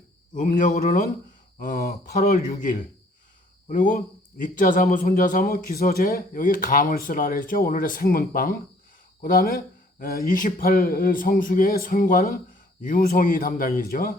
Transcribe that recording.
음력으로는 8월 6일. 그리고 익자사무, 손자사무, 기서제 여기 감을 쓰라 그랬죠. 오늘의 생문빵. 그 다음에 28 성수의 선관은 유성이 담당이죠.